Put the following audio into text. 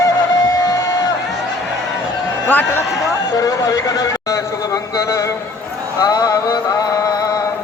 सर्व भाविकांना शुभमंगल सावधान.